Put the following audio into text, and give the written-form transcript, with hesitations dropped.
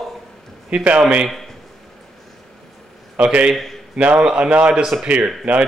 He found me. Okay, now I disappeared. Now I